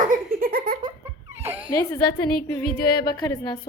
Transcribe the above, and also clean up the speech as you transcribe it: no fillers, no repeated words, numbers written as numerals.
Neyse, zaten ilk bir videoya bakarız nasıl.